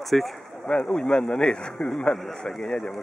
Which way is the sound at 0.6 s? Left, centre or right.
Centre.